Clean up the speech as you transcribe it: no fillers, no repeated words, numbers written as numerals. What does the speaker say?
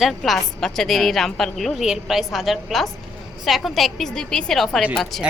1000 plus বাচ্চাদের এই রামপারগুলো real price 1000 plus. So এখন তো এক পিস দুই পিসের অফারে পাচ্ছেন।